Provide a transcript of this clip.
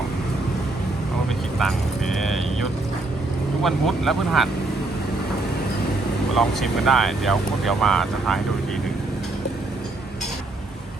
เอาไปคิดตังค์โอเคหยุด ทุกวันพุธและพฤหัส มาลองชิมกันได้ เดี๋ยวก๋วยเตี๋ยวมาจะถ่ายให้ดูอีกทีหนึ่ง